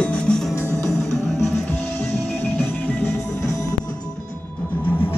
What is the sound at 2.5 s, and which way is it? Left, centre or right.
Music, left.